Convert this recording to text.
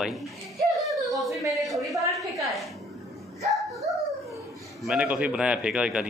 भाई। कॉफी मैंने थोड़ी बाहर फेंका है। मैंने कॉफ़ी बनाया, फेंका वेका नहीं।